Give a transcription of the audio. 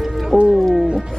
Ooh.